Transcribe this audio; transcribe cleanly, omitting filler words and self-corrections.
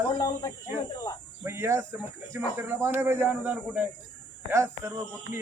मग या कृषी मंत्र्याला बांधायला पाहिजे अनुदान कुठे आहे? या सर्व गोष्टी.